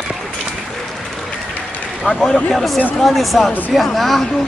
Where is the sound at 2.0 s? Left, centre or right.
Centre.